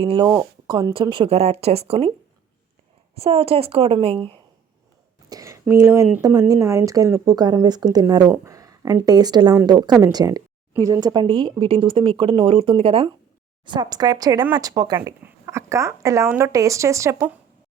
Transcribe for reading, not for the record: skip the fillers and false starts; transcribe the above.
దీనిలో కొంచెం sugar add చేసుకుని సర్వ్ చేసుకోవడమే. మీలో ఎంతమంది నారింజకాయలు ఉప్పు కారం వేసుకుని తిన్నారో అండ్ టేస్ట్ ఎలా ఉందో కమెంట్ చేయండి. నిజం చెప్పండి, వీటిని చూస్తే మీకు కూడా నోరు ఊరుతుంది కదా. సబ్స్క్రైబ్ చేయడం మర్చిపోకండి. అక్క, ఎలా ఉందో టేస్ట్ చేసి చెప్పు.